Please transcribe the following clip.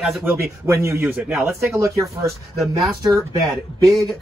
as it will be when you use it. Now, let's take a look here first. The master bed, big,